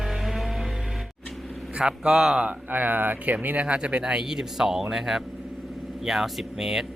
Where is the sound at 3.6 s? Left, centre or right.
Right; by 6.9 s centre.